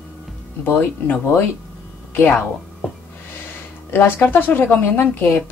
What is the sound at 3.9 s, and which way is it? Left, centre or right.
Speech, left.